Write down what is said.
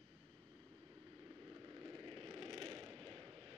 (no speech)